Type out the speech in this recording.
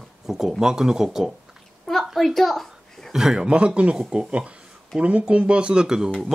ここ、マークのここ。あ、開いた。いやいや、マークのここ。あ、これもコンバースだけど。